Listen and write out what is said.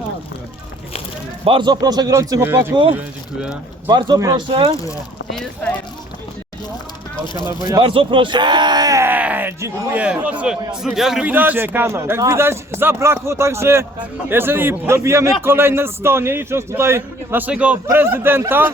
Bardzo proszę, gorący chłopaku. Dziękuję. Bardzo proszę. Bardzo proszę. Dziękuję. Proszę. Jak widać, zabrakło, także jeżeli dobijemy kolejne 100, nie licząc tutaj naszego prezydenta,